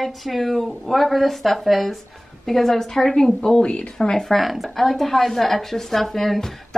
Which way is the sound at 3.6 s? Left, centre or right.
Left.